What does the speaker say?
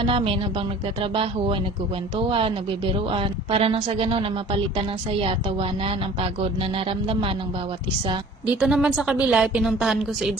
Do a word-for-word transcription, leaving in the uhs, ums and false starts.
Namin habang nagtatrabaho ay nagkukwentuhan, nagbibiruan, para nang sa ganon ay mapalitan ng saya at tawanan ang pagod na naramdaman ng bawat isa. Dito naman sa kabila ay pinuntahan ko si.